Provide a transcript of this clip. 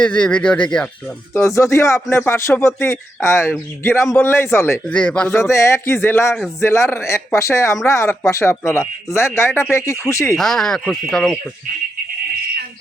জি, video দেখে আসলাম। তো যদিও আপনার পার্শ্ববর্তী গ্রাম বললেই চলে। জি, তো যাতে একই জেলার এক পাশে আমরা আর এক পাশে আপনারা। যাই হোক, গাড়িটা পেয়ে কি খুশি? হ্যাঁ, খুশি, চরম খুশি।